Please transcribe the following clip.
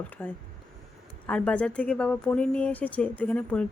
হয়। আর বাজার থেকে বাবা পনির নিয়ে এসেছে, তো এখানে পনির।